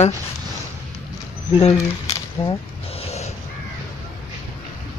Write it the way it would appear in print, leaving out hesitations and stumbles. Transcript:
Bentar.